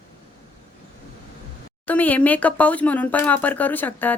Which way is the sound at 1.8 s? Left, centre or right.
Centre.